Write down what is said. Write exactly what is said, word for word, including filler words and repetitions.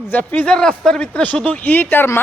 যে পিচের রাস্তার ভিতরে শুধু ইট আর।